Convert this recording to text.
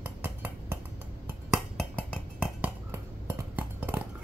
(no speech)